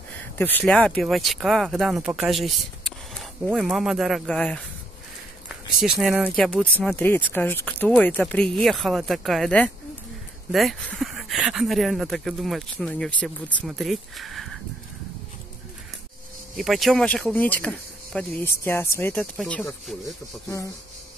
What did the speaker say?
Ты в шляпе, в очках, да, ну покажись. Ой, мама дорогая. Все ж, наверное, на тебя будут смотреть, скажут, кто это приехала такая, да? Да? Она реально так и думает, что на нее все будут смотреть. И почем ваша клубничка? По 200. А этот почем? Только это по 300.